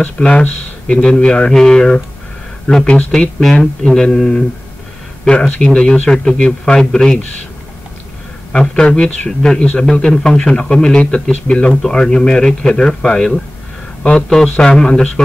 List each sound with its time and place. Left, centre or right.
0.0 s speech: left
1.0 s a man's voice: centre
8.5 s a man's voice: centre